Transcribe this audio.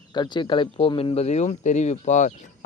கட்சியை கலைப்போம் என்பதையும் தெரிவிப்பார்.